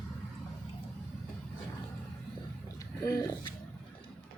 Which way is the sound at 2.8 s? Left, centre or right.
Centre.